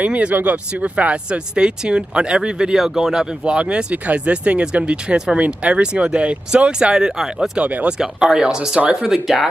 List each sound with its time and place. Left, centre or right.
0.0 s speech: right
7.6 s speech: right
8.0 s speech: centre